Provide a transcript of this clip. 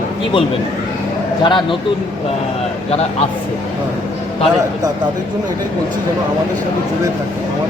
কি বলবেন যারা নতুন যারা আসছে তাদের? তাদের জন্য এটাই বলছি যেন আমাদের সাথে জুড়ে থাকে। আমাদের।